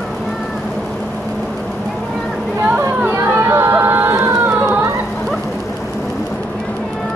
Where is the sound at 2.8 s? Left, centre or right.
Right.